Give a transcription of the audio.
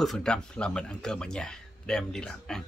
80% là mình ăn cơm ở nhà, đem đi làm ăn.